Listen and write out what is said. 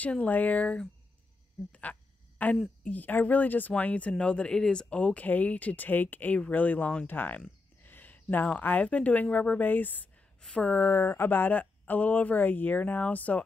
Layer, and I really just want you to know that it is okay to take a really long time. Now, I've been doing Rubberbase for about a little over a year now, so